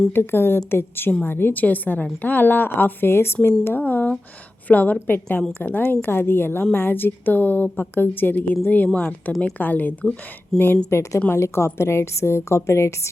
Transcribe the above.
తెచ్చి మరీ చేశారంట. అలా ఆ ఫేస్ మీద ఫ్లవర్ పెట్టాం కదా, ఇంకా అది ఎలా మ్యాజిక్తో పక్కకు జరిగిందో ఏమో అర్థమే కాలేదు. నేను పెడితే మళ్ళీ కాపీరైట్స్.